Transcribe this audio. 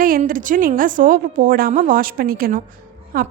எந்திரிச்சு நீங்கள் சோப்பு போடாமல் வாஷ் பண்ணிக்கணும்.